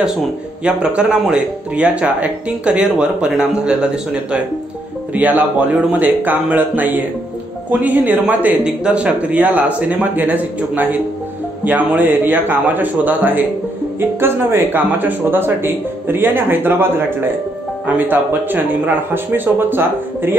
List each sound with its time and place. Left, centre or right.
0.7 s speech: right
5.1 s speech: right
8.6 s speech: right